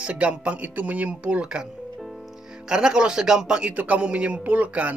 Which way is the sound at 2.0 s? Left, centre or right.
Centre.